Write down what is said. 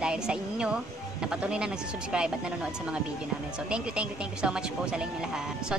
Dahil sa inyo na patuloy na nagsusubscribe at nanonood sa mga video namin. So thank you, thank you, thank you so much po sa inyo lahat. So